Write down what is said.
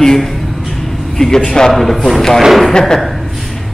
You if you get shot with a 45.